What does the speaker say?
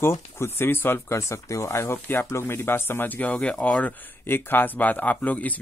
को खुद से भी सॉल्व कर सकते हो। I hope कि आप लोग मेरी बात समझ गए होंगे। और एक खास बात, आप लोग इस